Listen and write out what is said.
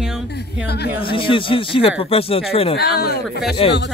Him, him, him. She's a professional trainer. I'm a professional.